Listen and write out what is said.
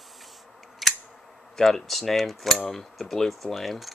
Got its name from the blue flame.